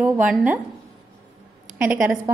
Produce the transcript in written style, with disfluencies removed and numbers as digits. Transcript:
1 അതിന്റെ കറസ്പോണ്ടിങ്.